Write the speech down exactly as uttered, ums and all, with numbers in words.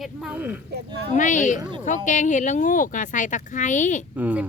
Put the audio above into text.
ไม่เขาแกงเห็ดละโงกอะใส่ตะไคร้ อืม